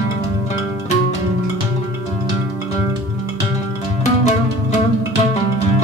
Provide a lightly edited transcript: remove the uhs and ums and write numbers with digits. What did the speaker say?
(no speech)